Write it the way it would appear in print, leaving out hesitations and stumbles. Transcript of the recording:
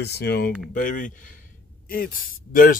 You know, baby, there's